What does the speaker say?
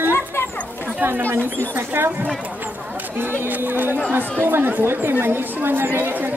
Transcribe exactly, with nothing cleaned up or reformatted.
Ahafahana manisy ny sakafo. Dia mazotoa homana daholo, dia manisy ho anareo rehetra.